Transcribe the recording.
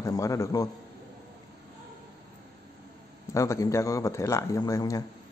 Thể mở ra được luôn. Đó, chúng ta kiểm tra có cái vật thể lạ gì trong đây không nha.